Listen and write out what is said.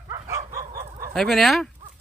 అయిపోయినాయా?